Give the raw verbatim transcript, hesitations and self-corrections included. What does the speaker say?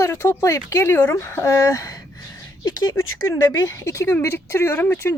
Bunları toplayıp geliyorum. iki üç günde bir, iki gün biriktiriyorum. Üçüncü